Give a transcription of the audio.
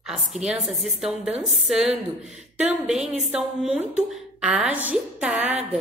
As crianças estão dançando, também estão muito agitadas.